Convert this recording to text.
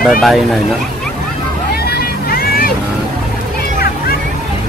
Bay bay này nữa.